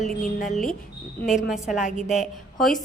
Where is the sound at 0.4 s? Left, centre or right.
Centre.